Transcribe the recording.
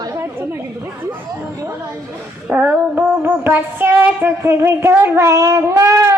পাচ্ছে না কিন্তু, দেখছিস? বুবু বাচ্চা। না।